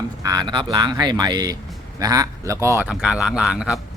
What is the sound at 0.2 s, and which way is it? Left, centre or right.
Speech, centre.